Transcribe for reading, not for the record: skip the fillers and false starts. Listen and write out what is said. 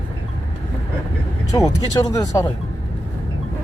저 어떻게 저런 데서 살아요?